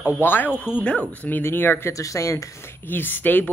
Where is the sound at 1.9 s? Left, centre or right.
Left.